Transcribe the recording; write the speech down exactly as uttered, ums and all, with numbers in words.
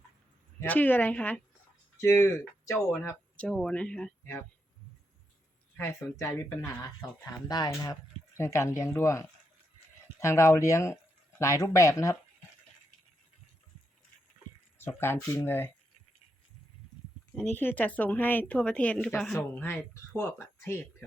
ครับ ชื่ออะไรคะ ชื่อโจ้นะครับ โจนะคะ นะครับ ใครสนใจมีปัญหาสอบถามได้นะครับ เรื่องการเลี้ยงด้วง ทางเราเลี้ยงหลายรูปแบบนะครับ ประสบการณ์จริงเลย อันนี้คือจัดส่งให้ทั่วประเทศหรือจะ เปล่าคะ ส่งให้ทั่วประเทศครับ